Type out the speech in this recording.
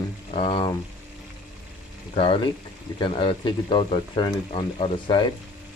Garlic. You can either take it out or turn it on the other side.